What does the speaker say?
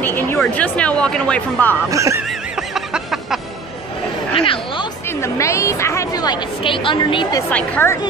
And you are just now walking away from Bob. I got lost in the maze. I had to like escape underneath this like curtain.